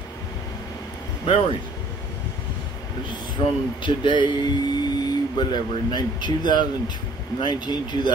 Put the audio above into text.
Memories. This is from today, whatever, 2019,